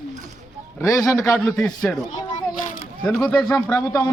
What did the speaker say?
Ration కార్డులు తీసేశాడు. తెలుగుదేశం ప్రభుత్వం.